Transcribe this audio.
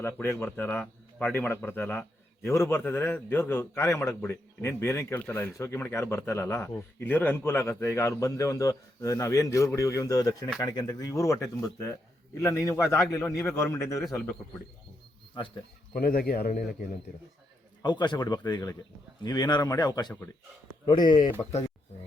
ಕುಡಿಯೋಕೆ ಬರ್ತಾರ, ಪಾರ್ಟಿ ಮಾಡಕ್ಕೆ ಬರ್ತಾ ಇಲ್ಲ. ದೇವರು ಬರ್ತಾ ಇದಾರೆ, ದೇವ್ರಿಗೆ ಕಾರ್ಯ ಮಾಡಕ್ ಬಿಡಿ. ಇನ್ನೇನು ಬೇರೆ ಕೇಳ್ತಲ್ಲ. ಇಲ್ಲಿ ಶೋಕಿ ಮಾಡಕ್ಕೆ ಯಾರು ಬರ್ತಾ ಇಲ್ಲ. ಇಲ್ಲಿವ್ರಿಗೆ ಅನುಕೂಲ ಆಗುತ್ತೆ. ಈಗ ಅವ್ರು ಬಂದ್ರೆ ಒಂದು ನಾವೇನು ದೇವ್ರ ಗುಡಿ ಹೋಗಿ ಒಂದು ದಕ್ಷಿಣೆ ಕಾಣಿಕೆ ಅಂತ ಇವ್ರು ಹೊಟ್ಟೆ ತುಂಬುತ್ತೆ. ಇಲ್ಲ, ನೀವು ಅದಾಗ್ಲಿಲ್ಲ, ನೀವೇ ಗೌರ್ಮೆಂಟ್ ಇಂದವ್ರಿಗೆ ಸೌಲಭ್ಯ ಕೊಟ್ಬಿಡಿ ಅಷ್ಟೇ. ಕೊನೆಯದಾಗಿ ಅರಣ್ಯ ಇಲಾಖೆ ಏನಂತೀರ? ಅವಕಾಶ ಕೊಡಿ ಭಕ್ತಾದಿಗಳಿಗೆ. ನೀವು ಏನಾರು ಮಾಡಿ ಅವಕಾಶ ಕೊಡಿ. ನೋಡಿ ಭಕ್ತಾದಿ.